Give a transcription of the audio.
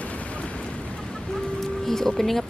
He's opening up.